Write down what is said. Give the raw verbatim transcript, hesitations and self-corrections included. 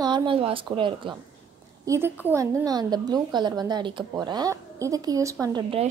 Normal was கூட இருக்கலாம். இதுக்கு வந்து நான் அந்த ப்ளூ கலர் வந்து அடிக்க போகிறேன். இதுக்கு யூஸ் பண்ணுற ப்ரஷ்.